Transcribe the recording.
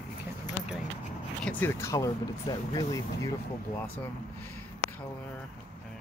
You can't see the color, but it's that really beautiful blossom color.